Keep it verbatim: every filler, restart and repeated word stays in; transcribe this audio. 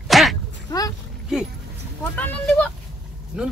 হ্যাঁ। কি? কত নুন দিব? নুন।